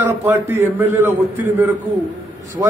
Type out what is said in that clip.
Party ఎమ్మెల్యేల ఒత్తిడి మేరకు.